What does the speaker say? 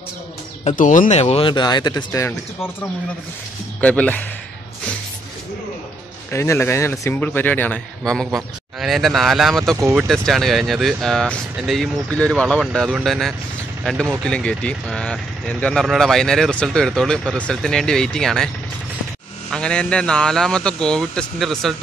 അത് തോന്നുന്നേ പോകുന്നുണ്ട്, ആദ്യത്തെ ടെസ്റ്റ് ആയതുകൊണ്ട്. കുഴപ്പമില്ല, കഴിഞ്ഞല്ല, സിമ്പിൾ പരിപാടിയാണേ. വാ, നമുക്ക് പോകാം. അങ്ങനെ എൻ്റെ നാലാമത്തെ കോവിഡ് ടെസ്റ്റാണ് കഴിഞ്ഞത്. എൻ്റെ ഈ മൂക്കിലൊരു വളവുണ്ട്, അതുകൊണ്ട് തന്നെ രണ്ട് മൂക്കിലും കയറ്റി. എന്താണെന്ന് പറഞ്ഞാൽ വൈകുന്നേരം റിസൾട്ട് എടുത്തോളൂ. ഇപ്പോൾ റിസൾട്ടിന് വേണ്ടി വെയിറ്റിംഗ് ആണേ. അങ്ങനെ എൻ്റെ നാലാമത്തെ കോവിഡ് ടെസ്റ്റിൻ്റെ റിസൾട്ട്.